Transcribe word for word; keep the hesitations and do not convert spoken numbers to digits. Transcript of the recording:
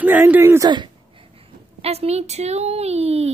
That's me too.